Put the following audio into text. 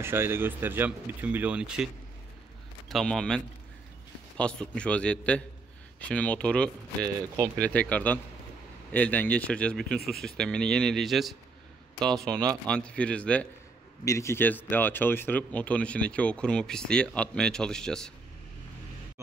Aşağıya da göstereceğim. Bütün bloğun içi tamamen pas tutmuş vaziyette. Şimdi motoru komple tekrardan elden geçireceğiz. Bütün su sistemini yenileyeceğiz. Daha sonra antifrizle bir iki kez daha çalıştırıp motorun içindeki o kurumu pisliği atmaya çalışacağız.